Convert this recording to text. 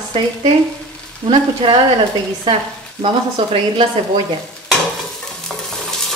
Aceite, una cucharada de las de guisar. Vamos a sofreír la cebolla.